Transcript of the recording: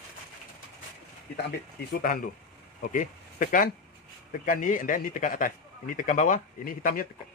Kita ambil tisu, tahan dulu. Okey, tekan. Tekan ni and then ni tekan atas. Ini tekan bawah, ini hitamnya tekan.